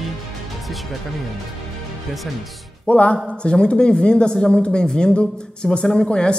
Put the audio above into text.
Se estiver caminhando. Pensa nisso. Olá, seja muito bem-vinda, seja muito bem-vindo. Se você não me conhece,